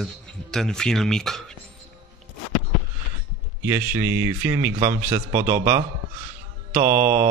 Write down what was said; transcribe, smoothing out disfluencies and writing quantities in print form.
Ten filmik. Jeśli filmik wam się spodoba, to